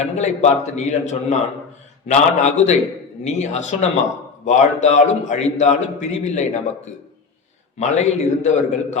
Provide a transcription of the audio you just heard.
கண்களை பார்த்து நீலன் சொன்னான், நான் அகுதை, நீ அசுணமா, வாழ்ந்தாலும் அழிந்தாலும் பிரிவில்லை நமக்கு. மலையில் இருந்தவர்கள்.